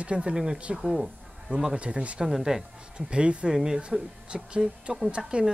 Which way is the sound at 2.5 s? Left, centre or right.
Centre.